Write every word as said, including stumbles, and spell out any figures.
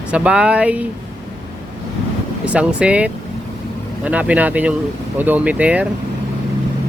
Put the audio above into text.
Sabay, isang set. Hanapin natin yung odometer.